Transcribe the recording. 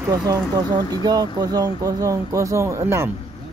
003 0006.